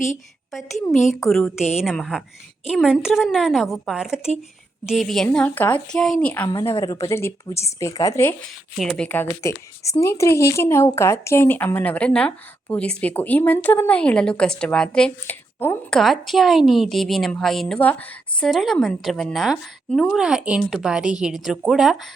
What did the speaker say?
ಪತಿಮೇ ಕುರುತೆ ನಮಃ. ಈ ಮಂತ್ರವನ್ನು ನಾವು ಪಾರ್ವತಿ ದೇವಿಯನ್ನು ಕಾತ್ಯಾಯಿನಿ ಅಮ್ಮನವರ ರೂಪದಲ್ಲಿ ಪೂಜಿಸಬೇಕಾದ್ರೆ ಹೇಳಬೇಕಾಗುತ್ತೆ. ಸ್ನೇಹಿತರೆ, ಹೀಗೆ ನಾವು ಕಾತ್ಯಾಯಿನಿ ಅಮ್ಮನವರನ್ನು ಪೂಜಿಸಬೇಕು. ಈ ಮಂತ್ರವನ್ನು ಹೇಳಲು ಕಷ್ಟವಾದರೆ ಓಂ ಕಾತ್ಯಾಯಿನಿ ದೇವಿ ನಮಃ ಎನ್ನುವ ಸರಳ ಮಂತ್ರವನ್ನು 108 ಬಾರಿ ಹೇಳಿದರೂ ಕೂಡ.